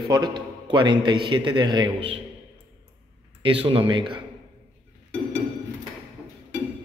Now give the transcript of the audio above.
Ford 47 de Reus. Es un Omega.